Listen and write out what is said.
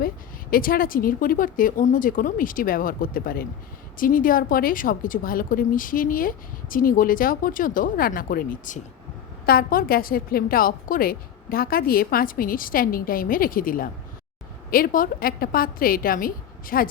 এছাড়া চিনির পরিবর্তে অন্য যে কোনো মিষ্টি ব্যবহার করতে পারেন। চিনি দেওয়ার পরে সব কিছু ভালো করে মিশিয়ে নিয়ে চিনি গলে যাওয়া পর্যন্ত রান্না করে নিচ্ছি। তারপর গ্যাসের ফ্লেমটা অফ করে ঢাকা দিয়ে 5 মিনিট স্ট্যান্ডিং টাইমে রেখে দিলাম। এরপর একটা পাত্রে এটা আমি সাজিয়ে।